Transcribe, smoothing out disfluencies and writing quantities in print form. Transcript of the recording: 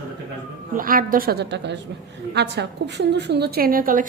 টাকা আসবে। 8-10 হাজার টাকা আসবে। আচ্ছা, খুব সুন্দর সুন্দর চেনের কালেকশন।